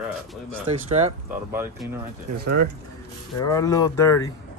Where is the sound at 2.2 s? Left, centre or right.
Right.